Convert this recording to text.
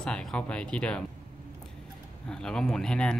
ใส่เข้าไปที่เดิม แล้วก็หมุนให้แน่น